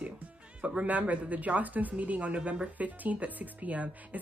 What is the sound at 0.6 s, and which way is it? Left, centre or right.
Speech, right.